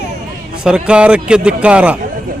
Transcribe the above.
ಸರ್ಕಾರಕ್ಕೆ ಧಿಕ್ಕಾರ.